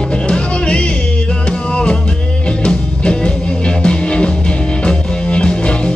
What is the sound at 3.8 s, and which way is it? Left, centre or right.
Music, centre.